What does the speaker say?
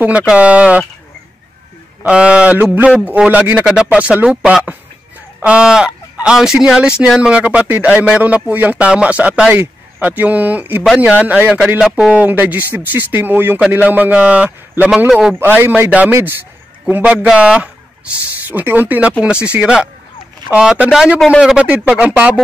pong lublob o lagi nakadapa sa lupa, ang sinyalis niyan mga kapatid ay mayroon na po yung tama sa atay. At yung iba niyan ay ang kanila pong digestive system o yung kanilang mga lamang loob ay may damage. Kumbaga, unti-unti na pong nasisira. Tandaan niyo po mga kapatid, pag ang pabo